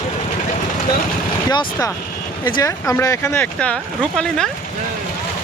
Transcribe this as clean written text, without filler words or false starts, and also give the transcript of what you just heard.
কি অবস্থা? এই যে আমরা এখানে একটা রূপালী না?